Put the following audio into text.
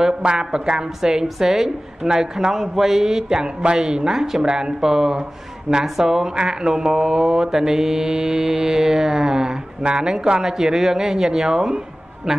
បាបកម្មផ្សេងផ្សេងនៅក្នុងវ័យទាំង3ណា។ ចម្រើនពរណា សូមអនុមោទនាណា។ នឹងក៏ជារឿងឯងញាតិញោមណា។